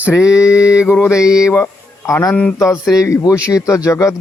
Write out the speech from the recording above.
Shri Gurudev Anant Shri Vibhushit Jagat.